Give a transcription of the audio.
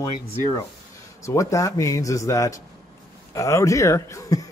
0. So what that means is that out here,